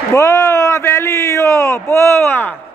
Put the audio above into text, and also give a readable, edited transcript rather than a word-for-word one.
Boa, velhinho! Boa!